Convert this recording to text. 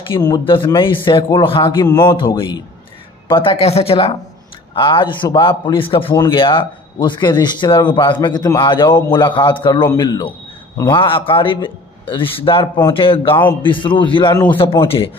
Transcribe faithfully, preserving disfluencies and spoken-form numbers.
की मुद्दत में ही सैकुल खां की मौत हो गई। पता कैसे चला? आज सुबह पुलिस का फ़ोन गया उसके रिश्तेदारों के पास में कि तुम आ जाओ, मुलाकात कर लो, मिल लो। वहाँ अकारिब रिश्तेदार पहुँचे, गांव बिसरू ज़िला नूह से पहुँचे।